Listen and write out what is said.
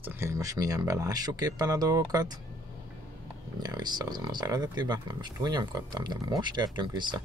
Hogy most milyen, belássuk éppen a dolgokat. Mindjárt visszahozom az eredetibe, na most túlnyomkodtam, de most értünk vissza.